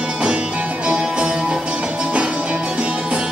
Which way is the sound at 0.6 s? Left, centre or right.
Centre.